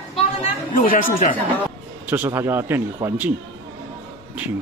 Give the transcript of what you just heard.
肉馅、素馅。这是他家店里环境，挺。